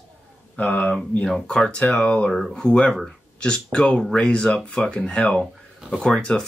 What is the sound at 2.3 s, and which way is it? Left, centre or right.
Speech, centre.